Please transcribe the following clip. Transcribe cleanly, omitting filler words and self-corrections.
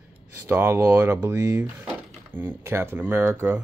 Star-Lord, I believe, and Captain America.